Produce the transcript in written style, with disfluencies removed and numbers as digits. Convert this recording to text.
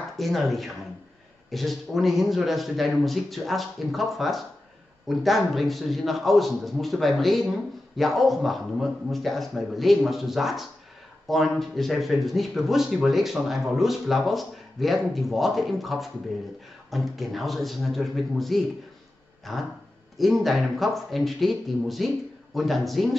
Innerlich rein. Es ist ohnehin so, dass du deine Musik zuerst im Kopf hast und dann bringst du sie nach außen. Das musst du beim Reden ja auch machen. Du musst ja erstmal überlegen, was du sagst. Und selbst wenn du es nicht bewusst überlegst, sondern einfach losplapperst, werden die Worte im Kopf gebildet. Und genauso ist es natürlich mit Musik. Ja, in deinem Kopf entsteht die Musik und dann singst